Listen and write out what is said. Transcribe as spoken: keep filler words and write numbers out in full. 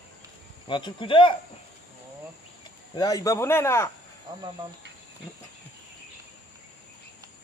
Matchotkuja. Ya, iba bune na. Am, am, am.